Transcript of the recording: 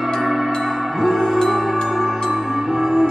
(no speech)